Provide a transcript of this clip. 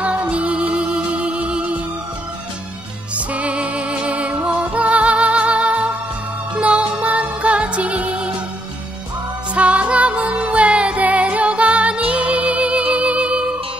세월아 너만 가지 사람은 왜 데려가니?